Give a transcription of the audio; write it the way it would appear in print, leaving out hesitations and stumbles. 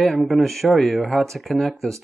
I'm going to show you how to connect this